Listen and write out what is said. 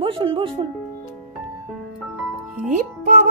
বসুন বসুন। বাবা।